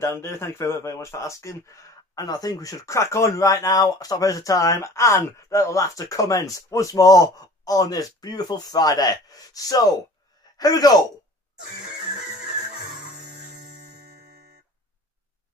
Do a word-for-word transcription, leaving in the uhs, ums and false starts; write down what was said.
Dandy. Thank you very, very much for asking. And I think we should crack on right now, stop wasting time, and let the laughter commence once more on this beautiful Friday. So, here we go.